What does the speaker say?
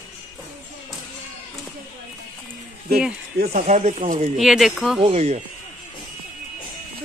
ये शाखा देख कहाँ गई है, ये देखो वो गई है।